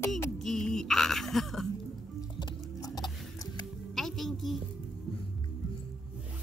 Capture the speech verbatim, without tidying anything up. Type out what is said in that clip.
Pinky. Ah! Hi, Pinky.